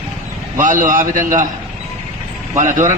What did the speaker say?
వాళ్ళు ఆ విధంగా వాళ్ళ ధోరణి.